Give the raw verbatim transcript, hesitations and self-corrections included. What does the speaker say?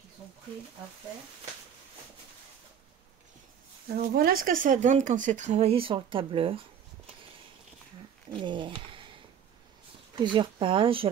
Qui sont prêts à faire. Alors voilà ce que ça donne quand c'est travaillé sur le tableur. Les plusieurs pages.